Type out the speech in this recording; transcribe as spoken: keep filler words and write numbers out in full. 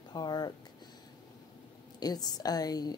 Park. It's a